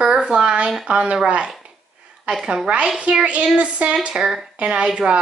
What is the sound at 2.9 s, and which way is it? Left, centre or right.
A woman's voice, right.